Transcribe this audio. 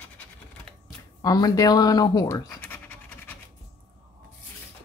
Armadillo and a horse.